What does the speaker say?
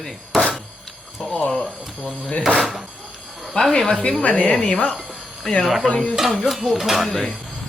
นี่ เขาออกส่วนเลย มาพี่มาซิมมาเนี่ยนี่มาอย่างเราเบิ่งช่องยูทูบเพิ่นนี่